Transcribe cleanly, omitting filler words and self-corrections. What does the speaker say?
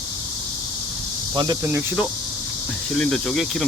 반대편 역시도 실린더 쪽에 기름.